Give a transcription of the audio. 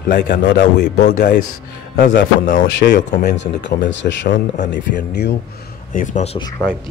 like another way. But guys, that's that for now. Share your comments in the comment section, and if you're new and you've not subscribed